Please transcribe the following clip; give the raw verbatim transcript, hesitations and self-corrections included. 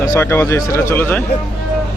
ছয়টা বাজে এসিটা চলে যায়।